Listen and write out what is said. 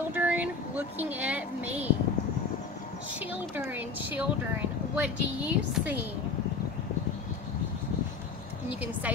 Children looking at me. Children, children, what do you see? And you can say